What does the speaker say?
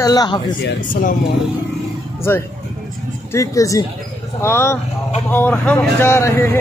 अल्लाह हाफिज़, अस्सलाम वालेकुम। ठीक है जी। हाँ, अब और हम जा रहे हैं।